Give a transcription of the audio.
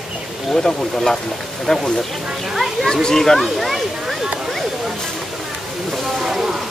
โอ้ย ทางพุ้นก็ลัดนะ ทางพุ้นก็สูสีกันนี่นะ